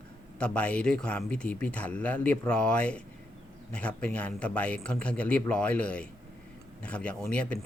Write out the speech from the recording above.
ตะไบด้วยความพิถีพิถันและเรียบร้อย นะครับ เป็นงานตะไบค่อนข้างจะเรียบร้อยเลย นะครับ อย่างองค์นี้เป็น